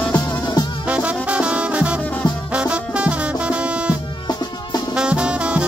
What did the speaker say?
(no speech)